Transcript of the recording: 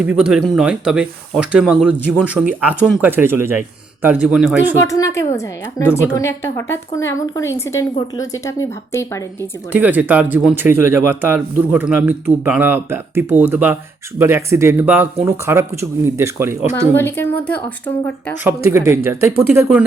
বিপদ এরকম নয়, তবে অষ্টমী মাঙ্গলিক জীবনসঙ্গী আচমকা ছেড়ে চলে যায়, তার জীবনে হয় দুর্ঘটনাকে বোঝায়। আপনার জীবনে একটা হঠাৎ কোনো এমন কোনো ইনসিডেন্ট ঘটলো যেটা আপনি ভাবতেই পারেননি জীবনে। ঠিক আছে, তার জীবন ছেড়ে চলে যাওয়া, তার দুর্ঘটনা, মৃত্যু, বাড়া, বিপদ বা অ্যাক্সিডেন্ট বা কোনো খারাপ কিছু নির্দেশ করে অষ্টমী। মাঙ্গলিকের মধ্যে অষ্টম ঘরটা সব থেকে ডেঞ্জার। তাই প্রতিকার করে।